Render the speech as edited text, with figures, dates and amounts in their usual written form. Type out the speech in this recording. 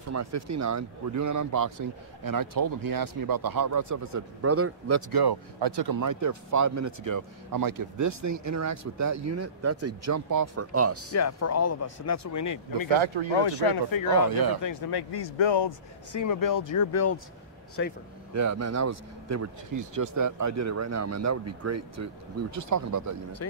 For my 59, we're doing an unboxing, and I told him, he asked me about the hot rod stuff. I said, brother, let's go. I took him right there 5 minutes ago. I'm like, if this thing interacts with that unit, that's a jump off for us. Yeah, for all of us, and that's what we need. The factory units we're always trying to figure out different things to make these builds, SEMA builds, your builds, safer. Yeah, man, that was, they were, he's just that, I did it right now, man. That would be great to, we were just talking about that unit. See?